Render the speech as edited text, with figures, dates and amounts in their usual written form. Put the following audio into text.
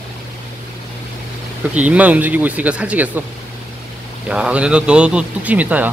그렇게 입만 움직이고 있으니까 살찌겠어. 야, 근데 너도 뚝심 있다, 야.